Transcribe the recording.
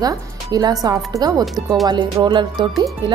ఇలా సాఫ్ట్గా ఒత్తుకోవాలి రోలర్ తోటి. ఇలా.